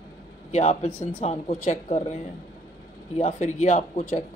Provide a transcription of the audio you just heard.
कि आप इस इंसान को चेक कर रहे हैं या फिर ये आपको चेक।